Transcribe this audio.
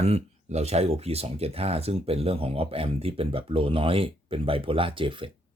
เราใช้ OP 275 ซึ่งเป็นเรื่องของ op amp ที่เป็นแบบ low noise เป็น bipolar JFET.